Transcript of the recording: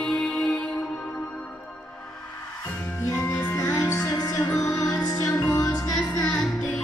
Я не знаю, що всього, що можна знати.